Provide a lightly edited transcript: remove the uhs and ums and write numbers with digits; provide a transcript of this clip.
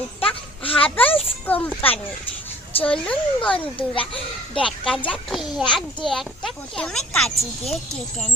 এটা হ্যাভেলস কোম্পানি। চলুন বন্ধুরা, দেখা যাক হেয়ার ড্রায়ারটা। প্রথমে কাঁচি দিয়ে কেটে।